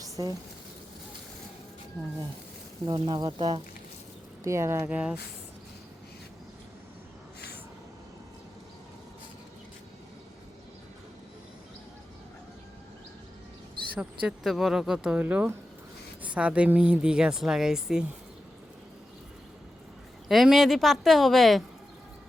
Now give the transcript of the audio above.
ধনিয়া পাতা, পেয়ারা গাছ। সবচেয়ে বড় কথা হইলো ছাদে মেহেদি গাছ লাগাইছি। এই মেহেদি পারতে হবে।